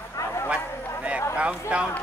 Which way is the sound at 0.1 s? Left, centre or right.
Left.